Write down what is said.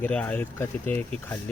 वगैरे आहेत का तिथे की खाली?